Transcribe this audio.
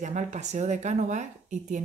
Llama el Paseo de Cánovas y tiene